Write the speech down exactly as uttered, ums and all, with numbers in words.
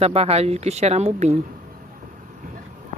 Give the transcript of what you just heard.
Da barragem de Quixeramobim.